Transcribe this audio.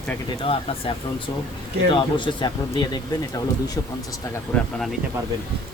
Packet, এটাও আপনার saffron soap, এটা অবশ্যই স্যাফরন দিয়ে দেখবেন। এটা হলো 250 টাকা করে আপনারা নিতে পারবেন।